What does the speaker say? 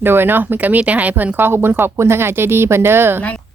โดยเนาะมันก็มีแต่ให้เพิ่นขอขอบคุญขอบคุณทางอ้ายใจดีเพิ่นเด้อ